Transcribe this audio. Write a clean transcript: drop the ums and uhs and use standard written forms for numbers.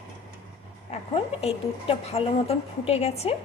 এখন এই দুধটা ভালো মতন ফুটে গেছে।